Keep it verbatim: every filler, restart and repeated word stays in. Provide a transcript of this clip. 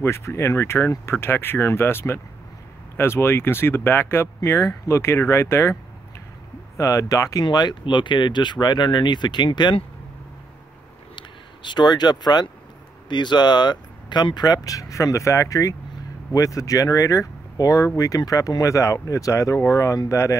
which in return protects your investment. As well, you can see the backup mirror located right there. Uh, docking light located just right underneath the kingpin. Storage up front. These uh, come prepped from the factory with the generator, or we can prep them without. It's either or on that end.